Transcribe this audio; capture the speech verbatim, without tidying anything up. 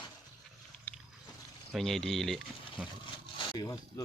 หน่วยใหญ่ดีเลย ถือว่า